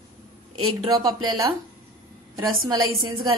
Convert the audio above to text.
एक ड्रॉप आपल्याला रसमलाई इसेन्स.